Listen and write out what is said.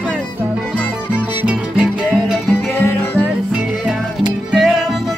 Te quiero, te quiero, decía, te amo.